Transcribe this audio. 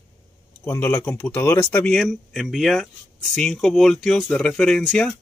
Cuando la computadora está bien, envía 5 voltios de referencia.